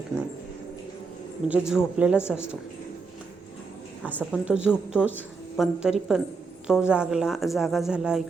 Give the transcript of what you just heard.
नाही, म्हणजे झोपलेलाच असतो. असं पण तो झोपतोच, पण तरी पण तो जागा झाला.